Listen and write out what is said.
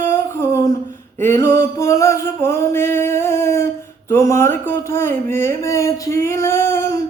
যখন এলো পলাশ বনে, তোমার কথাই ভেবেছিলাম।